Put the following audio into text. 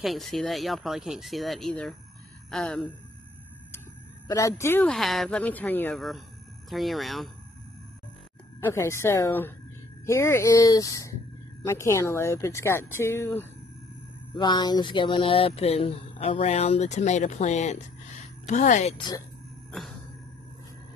Can't see that. Y'all probably can't see that either. But I do have, let me turn you over, turn you around. Okay, so here is my cantaloupe. It's got two vines going up and around the tomato plant. But